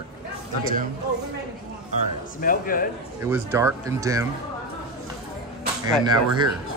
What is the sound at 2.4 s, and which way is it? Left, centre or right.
Speech, left.